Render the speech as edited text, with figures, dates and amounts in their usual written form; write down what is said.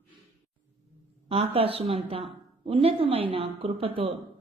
ఆకాశమంతా ఉన్నతమైన కృపతో.